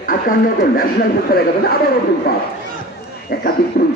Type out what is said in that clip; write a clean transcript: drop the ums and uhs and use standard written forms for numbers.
Akanagar national football একাদশ। আবারও ভুল পাস, একাধিক ভুল।